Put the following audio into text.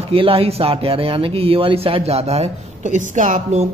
अकेला ही 60,000 है, यानी कि ये वाली साइड ज़्यादा है। तो इसका आप लोगों को।